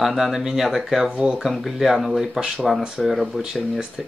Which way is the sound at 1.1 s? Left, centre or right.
Centre.